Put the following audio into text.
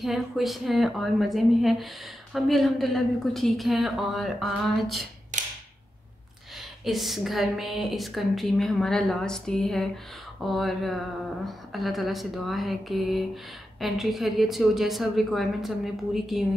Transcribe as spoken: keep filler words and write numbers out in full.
हैं, खुश हैं और मज़े में हैं। हम भी अल्हम्दुलिल्लाह बिल्कुल ठीक हैं। और आज इस घर में, इस कंट्री में हमारा लास्ट डे है और अल्लाह ताला से दुआ है कि एंट्री खैरियत से हो जाए। सब रिक्वायरमेंट्स हमने पूरी की हुई।